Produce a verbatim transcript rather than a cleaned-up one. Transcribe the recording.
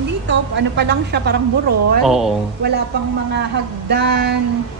Dito, ano pa lang siya, parang burol. Oo. Wala pang mga hagdan.